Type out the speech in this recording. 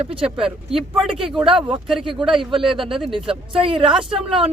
చెప్పారు. ఇప్పటికీ కూడా ఒక్కరికి కూడా ఇవ్వలేదన్నది నిజం. సో ఈ రాష్ట్రంలో.